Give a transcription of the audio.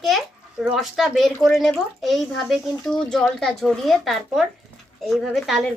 রসটা বের করে নেব। এইভাবে কিন্তু জলটা ঝরিয়ে তারপর এইভাবে তালের।